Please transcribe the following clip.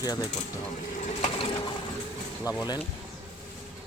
আদায় করতে হবে। আল্লাহ বলেন।